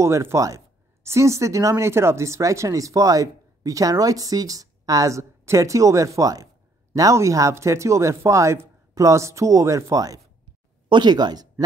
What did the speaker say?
over 5. Since the denominator of this fraction is 5, we can write 6 as 30 over 5. Now we have 30 over 5 plus 2 over 5. Okay guys,